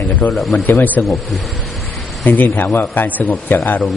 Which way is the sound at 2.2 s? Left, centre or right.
Left.